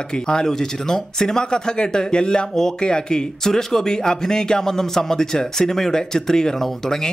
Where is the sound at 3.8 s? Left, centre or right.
Left.